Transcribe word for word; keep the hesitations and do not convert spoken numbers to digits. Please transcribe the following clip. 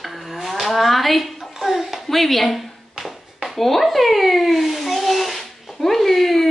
Ay, muy bien. ¡Ole! ¡Ole!